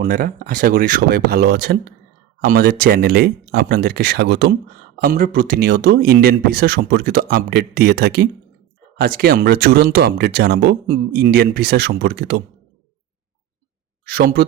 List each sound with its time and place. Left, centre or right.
0.0 s speech: right
14.1 s speech: right